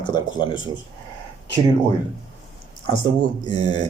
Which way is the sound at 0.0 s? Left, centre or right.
Centre.